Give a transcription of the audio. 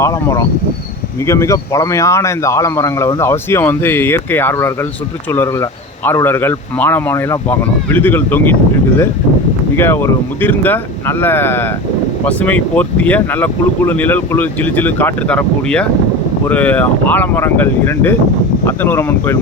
ஆலமரம் மிக மிக பழமையான இந்த ஆலமரங்களை வந்து அவசியம் வந்து இயற்கை ஆர்வலர்கள், சுற்றுச்சூழல்கள் ஆர்வலர்கள், மாணவ மாணவியெல்லாம் பார்க்கணும். விழுதுகள் தொங்கிட்டு இருக்குது. மிக ஒரு முதிர்ந்த நல்ல பசுமை போர்த்திய நல்ல குழு குழு நிழல் குழு ஜிலு ஜிலு காற்று தரக்கூடிய ஒரு ஆலமரங்கள் இரண்டு அத்தனூரம்மன் கோயில்.